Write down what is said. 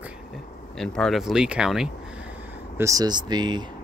In part of Lee County. This is the